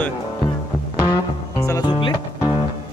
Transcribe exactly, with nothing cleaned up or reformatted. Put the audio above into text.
चला, झोपले.